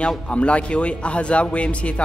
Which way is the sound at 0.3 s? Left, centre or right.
Left.